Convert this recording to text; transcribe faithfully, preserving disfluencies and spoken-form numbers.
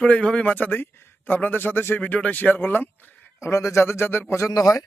করে এইভাবেই মাচা দিই। তো আপনাদের সাথে সেই ভিডিওটাই শেয়ার করলাম। আপনাদের যাদের যাদের পছন্দ হয়।